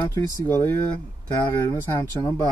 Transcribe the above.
تو این سیگارهای ته قرمز همچنان.